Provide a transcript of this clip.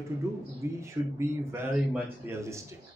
To do, we should be very much realistic.